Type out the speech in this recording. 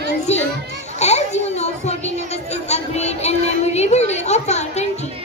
Day. As you know, 14 August is a great and memorable day of our country.